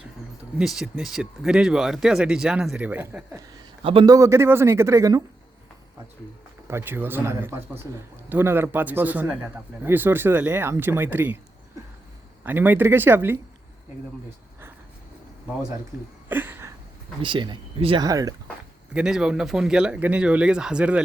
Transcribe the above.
बोलतो. निश्चित निश्चित. गणेश भाऊ, अरे त्यासाठी जान हजर आहे बाई. आपण दोघं कधीपासून एकत्र आहे गणू? पाचवी. पाचवीपासून आम्ही. 2005 पासून आहे आपण. 2005 पासून. 20 वर्ष झाले आता आपल्याला. 20 वर्ष झाले आमची मैत्री. आणि मैत्री कशी आपली? एकदम बेस्ट, भावासारखी. विषय नाही, विषय हार्ड. गणेश भाऊंना फोन केला, गणेश भाऊ लगेच हजर झाले.